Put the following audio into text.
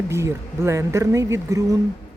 Набір блендерний від Grün.